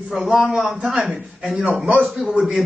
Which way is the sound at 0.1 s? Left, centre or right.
Centre.